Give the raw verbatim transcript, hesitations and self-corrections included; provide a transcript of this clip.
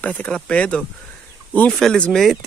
Perto daquela pedra, ó. Infelizmente,